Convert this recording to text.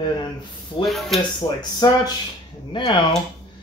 And flip this like such. And now